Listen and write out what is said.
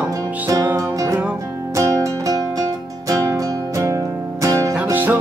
Lonesome room. Now the